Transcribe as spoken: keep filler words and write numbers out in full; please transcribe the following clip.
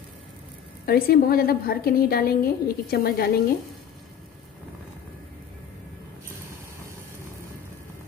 और इसे बहुत ज़्यादा भर के नहीं डालेंगे, एक एक चम्मच डालेंगे।